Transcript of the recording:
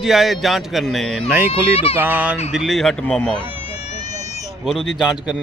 जी आए जांच करने, नई खुली दुकान दिल्ली हट मोमोज। गोलू जी जांच करने।